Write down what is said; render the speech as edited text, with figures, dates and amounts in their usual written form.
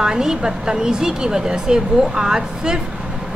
बदतमीज़ी की वजह से वो आज सिर्फ।